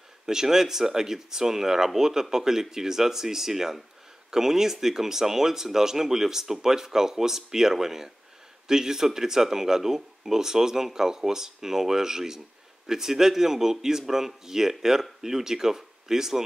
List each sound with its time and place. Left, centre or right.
0.3 s speech: centre